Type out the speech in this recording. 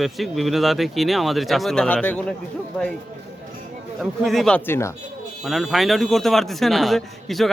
ব্যবসায়িক বিভিন্ন জায়গা থেকে কিনে আমাদের চাঁচকৈড় বাজারে আসে। হাতে কোনো কৃষক ভাই আমি খুঁজেই পাচ্ছি না। মানে আপনি ফাইন্ড আউটই করতে পারতেছেন না যে কৃষক।